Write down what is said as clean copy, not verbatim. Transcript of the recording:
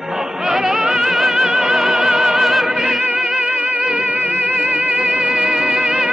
Alle armi!